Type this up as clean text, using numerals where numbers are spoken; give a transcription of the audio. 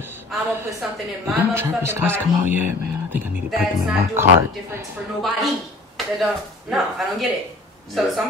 I'm gonna put something in my motherfucking body. Travis Scott's come out yet, man? I think I need to put them in my cart. Difference for nobody. That don't. No, I don't get it. So some.